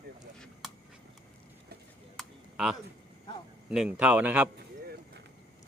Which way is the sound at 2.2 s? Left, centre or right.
Centre.